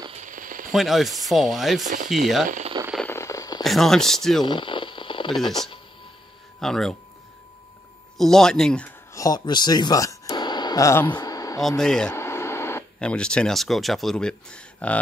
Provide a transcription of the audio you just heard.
0.05 here, and I'm still, look at this, unreal. Lightning hot receiver on there. And we'll just turn our squelch up a little bit.